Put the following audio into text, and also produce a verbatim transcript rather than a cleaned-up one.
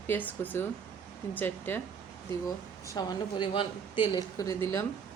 পেঁয়াজ কুচু তিন চারটা দিব, সামান্য পরিমাণ তেল এড করে দিলাম।